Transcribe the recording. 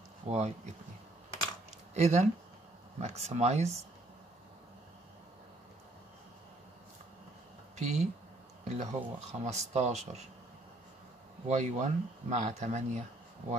Y 2. إذا maximize P اللي هو 15 Y 1 مع 8.